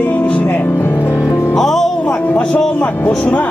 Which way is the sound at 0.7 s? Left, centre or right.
Left.